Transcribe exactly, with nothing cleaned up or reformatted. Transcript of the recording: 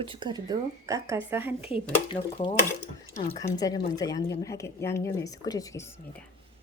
고춧가루도 깎아서 한 테이블 넣고 어, 감자를 먼저 양념을 하게 양념해서 끓여주겠습니다.